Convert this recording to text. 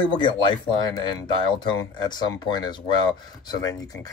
We'll get Lifeline and Dialtone at some point as well, so then you can